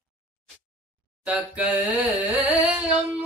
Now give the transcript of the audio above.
तकल्लुम।